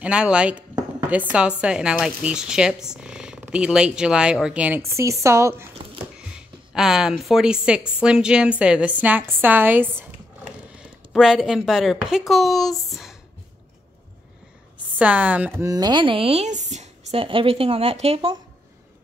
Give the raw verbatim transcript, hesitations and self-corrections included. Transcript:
And I like this salsa and I like these chips. The Late July Organic Sea Salt. Um, forty-six Slim Jims, they're the snack size. Bread and butter pickles. Some mayonnaise. Is that everything on that table?